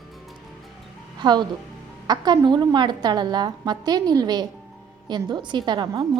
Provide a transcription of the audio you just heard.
ಹೌದು, ಅಕ್ಕ ನೂಲು ಮಾಡುತ್ತಾಳಲ್ಲ, ಮತ್ತೇನಿಲ್ವೇ ಎಂದು ಸೀತಾರಾಮ.